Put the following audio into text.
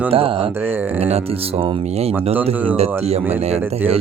ಅಂದರೆ ರಂಗನಾಥ ಸ್ವಾಮಿಯ ಇನ್ನೊಂದು ಹೆಂಡತಿಯ ಮನೆ ಅಂತ.